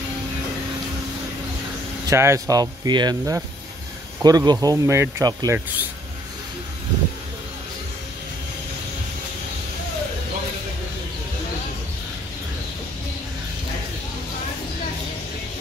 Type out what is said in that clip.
चाय शॉप भी है अंदर, कुर्ग home made chocolates.